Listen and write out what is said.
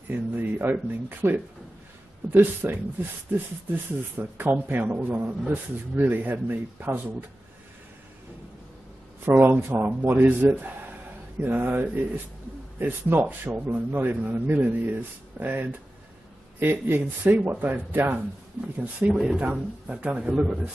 In the opening clip. But this thing, this is the compound that was on it, and this has really had me puzzled for a long time. What is it? You know, it's not Schaublin, not even in a million years. And you can see what they've done. You can see what they've done if you look at this.